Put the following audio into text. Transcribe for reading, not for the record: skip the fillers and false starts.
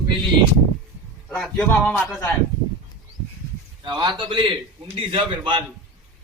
પેલી. રાખજો બાબા માટે સાહેબ. દવા તો પેલી કુંડી છે પેલી બાજુ.